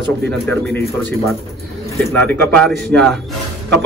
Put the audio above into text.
Pasok din ng Terminator si Bat. Check natin kapares niya.